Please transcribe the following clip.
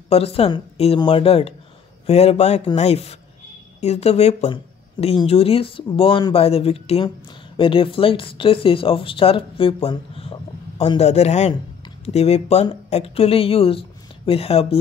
Person is murdered whereby knife is the weapon, the injuries borne by the victim will reflect traces of sharp weapon. On the other hand, the weapon actually used will have